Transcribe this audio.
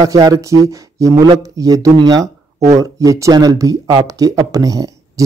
ख्याल रखिए। ये मुल्क, ये दुनिया और ये चैनल भी आपके अपने हैं।